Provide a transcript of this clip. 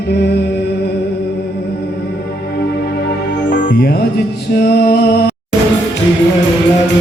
യാചിച്ച.